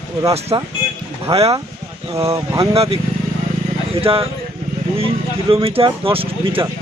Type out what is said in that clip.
রাস্তা ভায়া ভাঙ্গাদিঘি, এটা 2 kilometre 10 metre.